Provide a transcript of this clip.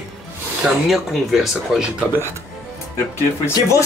Que a minha conversa com a Gi tá aberta? É porque foi Que